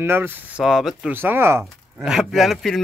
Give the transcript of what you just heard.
Bir sabit dursana. Hep yani film.